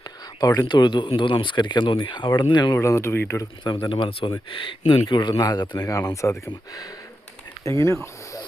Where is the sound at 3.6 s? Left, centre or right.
Left.